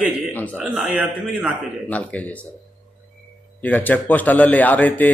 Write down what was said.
KG. ಹ್ಞೂ sir. 2 ತಿಂಗಳಿಗೆ 4 KG. 4 KG sir. ಈಗ ಚೆಕ್ ಪೋಸ್ಟ್ ಅಲ್ಲಲ್ಲಿ ಯಾವ ರೀತಿ?